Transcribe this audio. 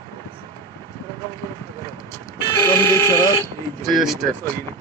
Chandichhara tea estate.